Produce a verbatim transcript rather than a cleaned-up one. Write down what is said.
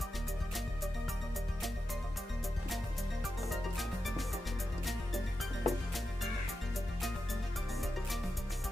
(no speech)